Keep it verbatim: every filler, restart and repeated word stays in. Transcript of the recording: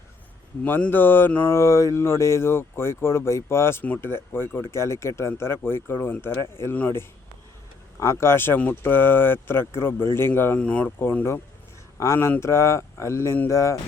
ಬಂದು ನೋ ಇಲ್ಲಿ ನೋಡಿ, ಇದು ಕೋಯಿಕೋಡು ಬೈಪಾಸ್ ಮುಟ್ಟಿದೆ. ಕೋಯಿಕೋಡು ಕ್ಯಾಲಿಕೆಟ್ ಅಂತಾರೆ, ಕೋಯಿಕೋಡು ಅಂತಾರೆ. ಇಲ್ಲಿ ನೋಡಿ, ಆಕಾಶ ಮುಟ್ಟೋ ಎತ್ತರಕ್ಕಿರೋ ಬಿಲ್ಡಿಂಗ್ಗಳನ್ನು ನೋಡಿಕೊಂಡು ಆನಂತರ ಅಲ್ಲಿಂದ.